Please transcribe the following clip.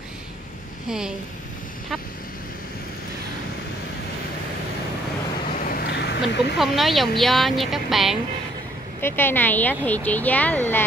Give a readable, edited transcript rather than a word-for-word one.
Hề thấp. Mình cũng không nói dòng do nha các bạn. Cái cây này thì trị giá là